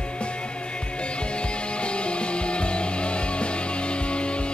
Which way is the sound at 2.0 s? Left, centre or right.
Left.